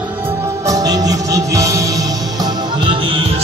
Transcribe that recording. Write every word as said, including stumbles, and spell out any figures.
Не біг тобі.